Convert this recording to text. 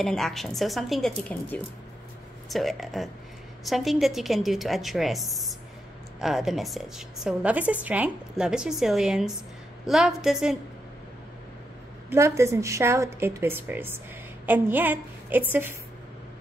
An action. So something that you can do. So something that you can do to address the message. So love is a strength, love is resilience. Love doesn't shout, it whispers. And yet, it's a